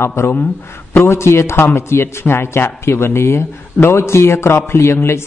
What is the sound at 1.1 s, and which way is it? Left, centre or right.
Speech, left.